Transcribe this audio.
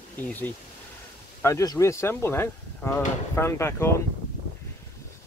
Easy. And just reassemble now. Fan back on.